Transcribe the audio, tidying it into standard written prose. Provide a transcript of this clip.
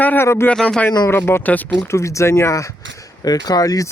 Sara robiła tam fajną robotę z punktu widzenia koalicji.